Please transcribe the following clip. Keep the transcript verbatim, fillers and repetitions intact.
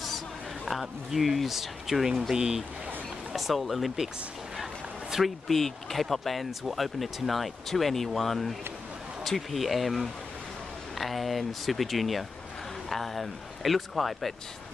Uh, used during the Seoul Olympics. Three big K-pop bands will open it tonight: two N E one, two P M and Super Junior. Um, it looks quiet, but